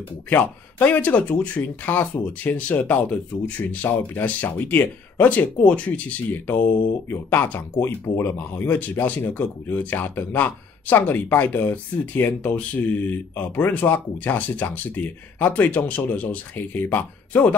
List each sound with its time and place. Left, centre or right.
0.3 s speech: left